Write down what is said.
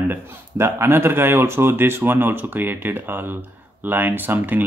The another guy also, this one also created a line something.